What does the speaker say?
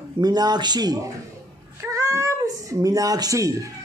Meenakshi, Meenakshi.